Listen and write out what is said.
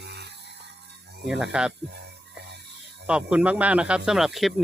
นี่แหละครับ ขอบคุณมาก ๆ นะครับสำหรับคลิป